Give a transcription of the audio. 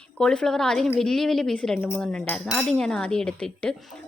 Cauliflower ആദ്യം വലിയ വലിയ പീസ് 2-3 എണ്ണം ഉണ്ടായിരുന്നു. ആദ്യം ഞാൻ ആദ്യം എടുത്തിട്ട്.